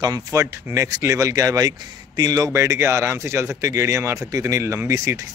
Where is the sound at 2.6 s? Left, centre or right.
Right.